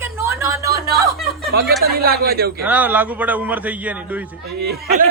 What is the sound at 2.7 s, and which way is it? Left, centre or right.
Speech, centre.